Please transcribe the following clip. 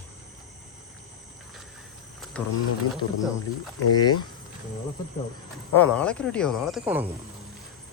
തുറന്നൊളി തുറന്നൊളി. ആ, നാളേക്ക് റെഡിയാവും, നാളത്തേക്ക് ഉണങ്ങും.